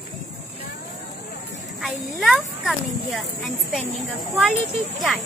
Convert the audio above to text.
I love coming here and spending a quality time.